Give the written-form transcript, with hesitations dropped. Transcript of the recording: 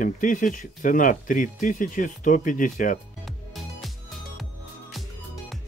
Тысяч, цена 3150.